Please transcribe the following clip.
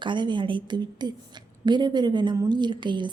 கதவை அடைத்துவிட்டு விறுவிறுவென முன் இருக்கையில்.